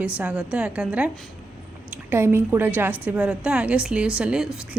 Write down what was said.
ಆಗುತ್ತೆ, ಯಾಕಂದರೆ ಟೈಮಿಂಗ್ ಕೂಡ ಜಾಸ್ತಿ ಬರುತ್ತೆ. ಹಾಗೆ ಸ್ಲೀವ್ಸಲ್ಲಿ.